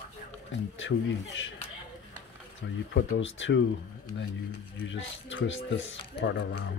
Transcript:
And two each. So you put those two, and then you just twist this part around.